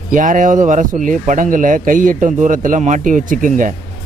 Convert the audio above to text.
யாரையாவது வர சொல்லி படங்களை கை எட்டும் தூரத்தில் மாட்டி வச்சுக்குங்க.